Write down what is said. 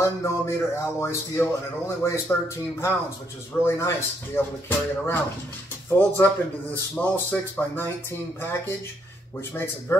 1 millimeter alloy steel, and it only weighs 13 pounds, which is really nice to be able to carry it around. Folds up into this small 6 by 19 package, which makes it very